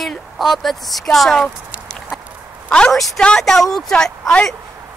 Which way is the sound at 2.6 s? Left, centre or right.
Centre.